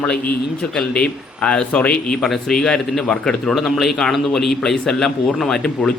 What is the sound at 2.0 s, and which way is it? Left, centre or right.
Speech, centre.